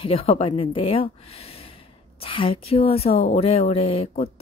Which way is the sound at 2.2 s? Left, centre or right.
Left.